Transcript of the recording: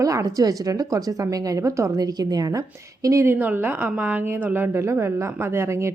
അടച്ചു വെച്ചിട്ടുണ്ട്. കുറച്ച് സമയം കഴിഞ്ഞപ്പോൾ തുറന്നിരിക്കുന്നതാണ്. ഇനി ഇതിൽ നിന്നുള്ള ആ മാങ്ങയിൽ നിന്നുള്ള ഉണ്ടല്ലോ വെള്ളം അത് ഇറങ്ങിയിട്ട്.